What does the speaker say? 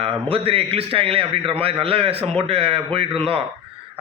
முகத்திரையை கிழிச்சிட்டாங்களே அப்படின்ற மாதிரி நல்ல வேஷம் போட்டு போயிட்டு இருந்தோம்.